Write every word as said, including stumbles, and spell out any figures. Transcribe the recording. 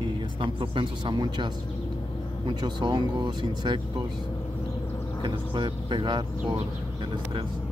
Y están propensos a muchas, muchos hongos, insectos que les puede pegar por el estrés.